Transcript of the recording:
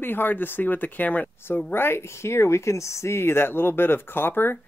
Be hard to see with the camera. So right here we can see that little bit of copper.